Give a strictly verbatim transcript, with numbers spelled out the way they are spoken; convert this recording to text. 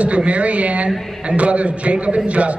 Sister Mary Ann and brothers Jacob and Justin.